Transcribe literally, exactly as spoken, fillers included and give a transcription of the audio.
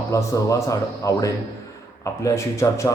आपला सहवास आड आवडेल, आपल्याशी चर्चा.